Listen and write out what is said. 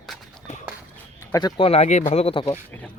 আচ্ছা কোন আগে ভালো কথা কর।